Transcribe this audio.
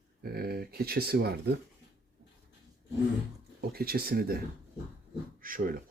Keçesi vardı. O keçesini de şöyle.